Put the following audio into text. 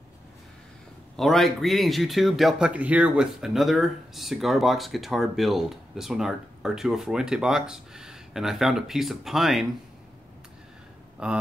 All right, greetings YouTube. Dale Puckett here with another cigar box guitar build. This one, our Arturo Fuente box, and I found a piece of pine.